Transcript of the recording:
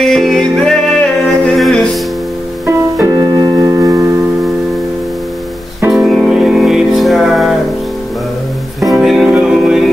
This. Too many times love has been ruined.